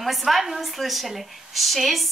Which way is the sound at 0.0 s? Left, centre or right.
Centre.